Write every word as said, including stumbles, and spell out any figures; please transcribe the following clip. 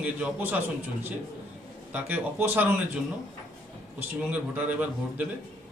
যে অপশাসন চলছে, তাকে অপসারণের জন্য পশ্চিমবঙ্গের ভোটার এবার ভোট দেবে।